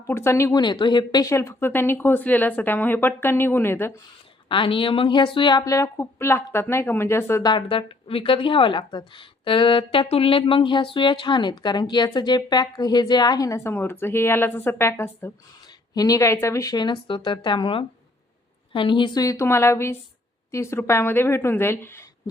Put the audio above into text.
पुढचा निघून येतो. हे स्पेशल फक्त त्यांनी खोसलेलं असतं, त्यामुळे हे पटकन निघून येतं. आणि मग ह्या सुया आपल्याला खूप लागतात नाही का, म्हणजे असं दाट दाट विकत घ्यावं लागतात. तर त्या तुलनेत मग ह्या सुया छान आहेत, कारण की याचं जे पॅक हे जे आहे ना समोरचं, हे यालाच असं पॅक असतं, हे निघायचा विषय नसतो. तर त्यामुळं आणि ही सुई तुम्हाला 20-30 रुपयामध्ये भेटून जाईल.